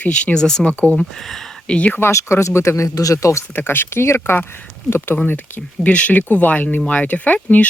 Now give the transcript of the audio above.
За смаком. І їх важко розбити, в них дуже товста така шкірка, тобто вони такі більш лікувальний мають ефект, ніж